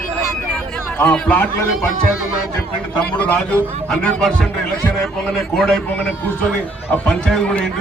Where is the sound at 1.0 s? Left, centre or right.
Centre.